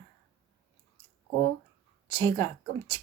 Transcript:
고 죄가 끔찍.